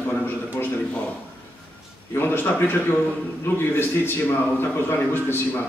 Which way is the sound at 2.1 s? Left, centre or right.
Left.